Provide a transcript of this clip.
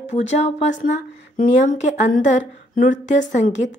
पूजा उपासना नियम के अंदर नृत्य संगीत।